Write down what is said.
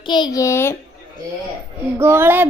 के ये गोले।